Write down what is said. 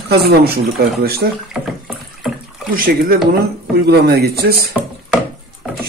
Hazırlamış olduk arkadaşlar. Bu şekilde bunu uygulamaya geçeceğiz.